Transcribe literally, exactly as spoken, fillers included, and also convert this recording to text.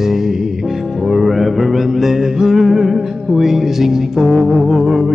Forever and ever, wishing for.